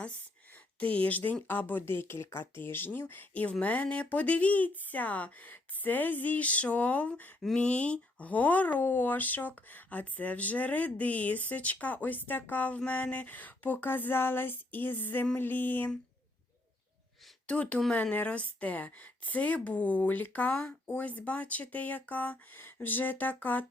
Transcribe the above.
Тиждень або декілька тижнів, і в мене, подивіться, це зійшов мій горошок, а це вже редисочка ось така в мене показалась із землі. Тут у мене росте цибулька, ось бачите, яка вже така.